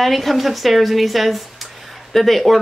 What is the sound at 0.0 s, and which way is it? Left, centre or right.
Speech, centre.